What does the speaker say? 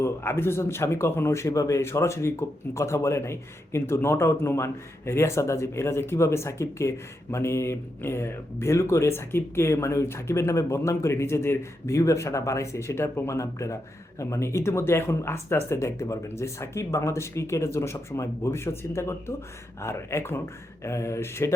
আবিদ হোসেন স্বামী কখনো সেভাবে সরাসরি কথা বলে নাই, কিন্তু not out Noman, Riasat Azim এরা যে কীভাবে সাকিবকে মানে ভ্যালু করে সাকিবকে মানে ওই সাকিবের নামে বদনাম করে নিজেদের ভিউ ব্যবসাটা বাড়াইছে, সেটার প্রমাণ আপনারা মানে ইতিমধ্যে এখন আস্তে আস্তে দেখতে পারবেন যে সাকিব বাংলাদেশ ক্রিকেটের জন্য সবসময় ভবিষ্যৎ চিন্তা করতো, আর এখন সেটা।